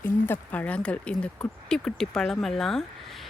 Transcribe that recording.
இந்த பழங்கள், இந்த குட்டி குட்டி பழமெல்லாம்.